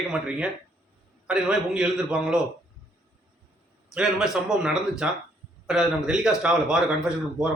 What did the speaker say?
மாட்டீங்க அப்படிங்கிற மாதிரி பொங்கி எழுந்திருப்பாங்களோ? ஏன்னா இந்த மாதிரி சம்பவம் நடந்துச்சான். பட் அது நமக்கு டெலிகாஸ்ட் ஆகலை. பாரு, கன்ஃபெஷன் போகிற.